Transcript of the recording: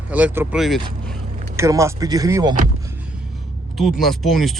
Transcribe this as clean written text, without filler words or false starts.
Електропривід керма з підігрівом. Тут у нас повністю.